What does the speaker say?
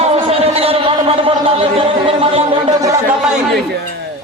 హుస్సేన్ రెడ్డి గారు 113 మండలం గుంటూరు జిల్లా.